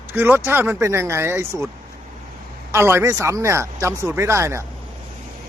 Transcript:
คือรสชาติมันเป็นยังไงไอ้สูตร อร่อยไม่ซ้ำเนี่ยจำสูตรไม่ได้เนี่ย